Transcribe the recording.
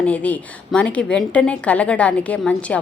అనేది మనకి వెంటనే కలగడానికే మంచి.